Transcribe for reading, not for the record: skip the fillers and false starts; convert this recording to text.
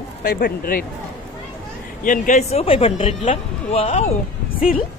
500. Yan guys, oh, 500 lang. Wow. Sale?